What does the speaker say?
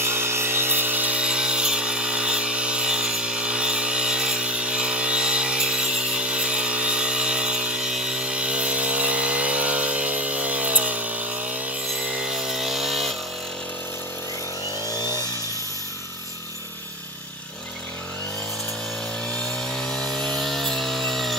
(no speech)